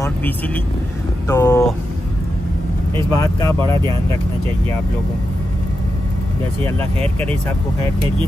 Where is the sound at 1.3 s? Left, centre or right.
Centre.